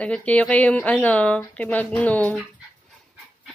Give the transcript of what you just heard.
Lagot kayo kay, ano, kay Magnum.